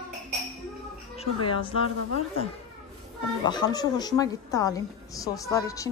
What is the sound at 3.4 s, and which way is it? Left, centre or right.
A woman's voice, centre.